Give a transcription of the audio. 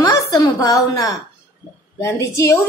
સમભાવના. ગાંધીજી એવું